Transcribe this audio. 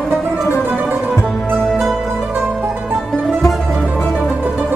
(no speech)